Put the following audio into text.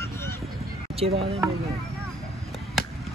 Che va de.